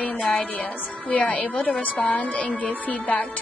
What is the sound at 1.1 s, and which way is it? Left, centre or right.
Music, left.